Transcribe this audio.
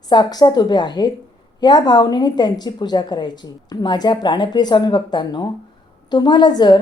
साक्षात उभे आहेत या भावनेने त्यांची पूजा करायची. माझ्या प्राणप्रिय स्वामी भक्तांनो, तुम्हाला जर